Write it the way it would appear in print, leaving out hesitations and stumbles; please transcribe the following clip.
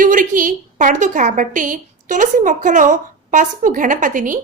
ఇరువురికి పడదు కాబట్టి తులసి మొక్కలో పసుపు గణపతిని